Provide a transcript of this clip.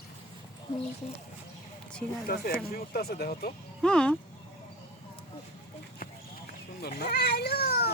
ছিঁড়া দরকার নেই। উঠতেছে, দেখো তো। হুম। সুন্দর না?